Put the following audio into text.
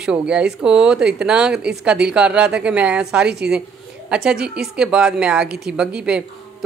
हो गया इसको तो इतना इसका दिल कर रहा था कि मैं सारी चीज़ें। अच्छा जी, इसके बाद मैं आ गई थी बग्गी पे।